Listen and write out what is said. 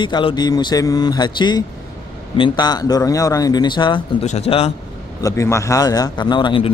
Kalau di musim haji minta dorongnya orang Indonesia tentu saja lebih mahal ya, karena orang Indonesia.